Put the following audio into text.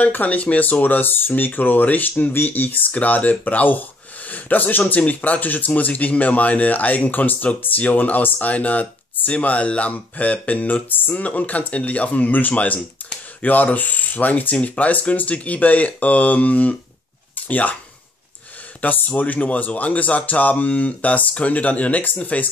Dann kann ich mir so das Mikro richten, wie ich's gerade brauche. Das ist schon ziemlich praktisch, jetzt muss ich nicht mehr meine Eigenkonstruktion aus einer Zimmerlampe benutzen und kann's endlich auf den Müll schmeißen. Ja, das war eigentlich ziemlich preisgünstig, eBay. Ja, das wollte ich nur mal so angesagt haben. Das könnt ihr dann in der nächsten Face